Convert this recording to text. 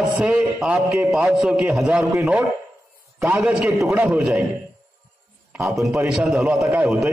से आपके 500 के, 1000 के नोट कागज के टुकड़ा हो जाएंगे. आपण परेशान झालो, आता काय होतंय?